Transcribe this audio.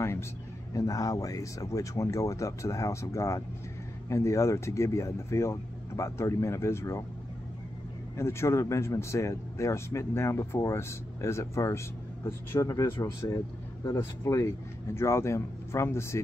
In the highways, of which one goeth up to the house of God, and the other to Gibeah in the field, about 30 men of Israel. And the children of Benjamin said, They are smitten down before us as at first. But the children of Israel said, Let us flee and draw them from the city.